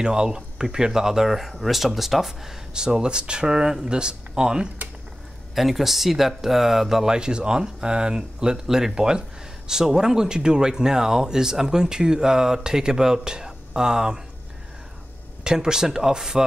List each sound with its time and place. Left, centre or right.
0.0 s speech: centre
2.7 s speech: centre
5.5 s speech: centre
7.1 s speech: right
15.4 s speech: centre